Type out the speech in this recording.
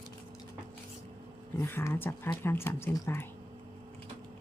นะคะจับพาดข้าม3เส้นไป